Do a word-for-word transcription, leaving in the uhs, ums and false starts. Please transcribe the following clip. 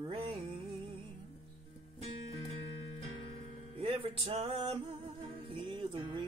Rain. Every time I hear the rain.